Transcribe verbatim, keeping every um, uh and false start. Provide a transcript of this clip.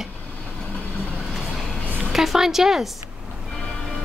Go find Jess.